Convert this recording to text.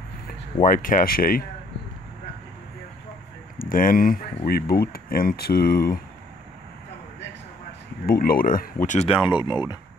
Wipe cache. Then reboot into bootloader, which is download mode.